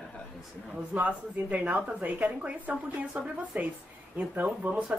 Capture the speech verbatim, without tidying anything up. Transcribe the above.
Os nossos internautas aí querem conhecer um pouquinho sobre vocês. Então vamos fazer.